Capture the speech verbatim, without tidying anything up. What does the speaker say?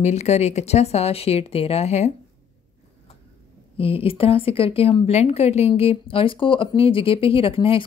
मिलकर एक अच्छा सा शेड दे रहा है। ये इस तरह से करके हम ब्लेंड कर लेंगे और इसको अपनी जगह पे ही रखना है।